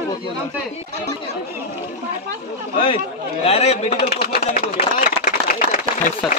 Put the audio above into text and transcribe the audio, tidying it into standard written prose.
Direct medical post.